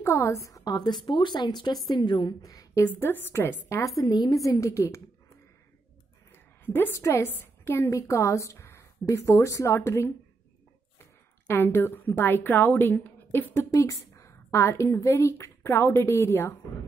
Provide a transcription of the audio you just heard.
Cause of the porcine stress syndrome is the stress, as the name is indicating. This stress can be caused before slaughtering and by crowding if the pigs are in very crowded area.